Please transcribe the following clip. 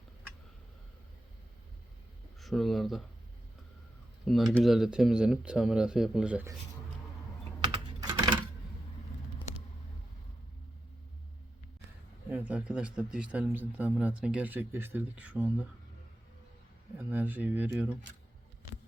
Şuralarda. Bunlar güzelce temizlenip tamiratı yapılacak. Evet arkadaşlar, dijitalimizin tamiratını gerçekleştirdik şu anda. Enerjiyi veriyorum.